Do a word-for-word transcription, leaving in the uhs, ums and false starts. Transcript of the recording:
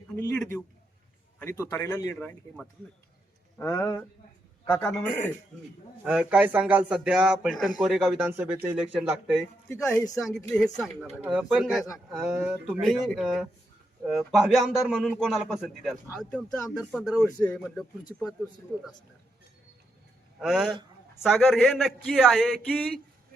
आणि लीड देऊ आणि तुतारीला लीड राहील हे मात्र नक्की. अ, काका नमस्ते. अ, काय सांगाल, सध्या फलटण कोरेगाव विधानसभेचे इलेक्शन लागतंय. ते काय हे सांगितले हे सांगणार आहे. अ, पण काय सांगणार? अ, तुम्ही अ, अ, भावी आमदार म्हणून कोणाला पसंती द्याल? अहो, तुमचा आमदार पंधरा वर्ष आहे म्हटलं, पुढची पाच वर्ष तोच असणार. अ, सागर, हे नक्की आहे की.